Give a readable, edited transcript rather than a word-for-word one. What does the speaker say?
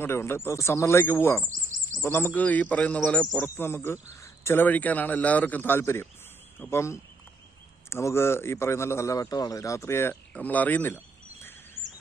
കൂടെ ഉണ്ട്. ഇപ്പോൾ സമ്മറിലേക്ക് പോവുകയാണ്. അപ്പോൾ നമുക്ക് ഈ പറയുന്ന പോലെ പുറത്ത് നമുക്ക് ചിലവഴിക്കാനാണ് എല്ലാവർക്കും താല്പര്യം. അപ്പം നമുക്ക് ഈ പറയുന്ന നല്ല വെട്ടമാണ്, രാത്രിയെ നമ്മൾ അറിയുന്നില്ല.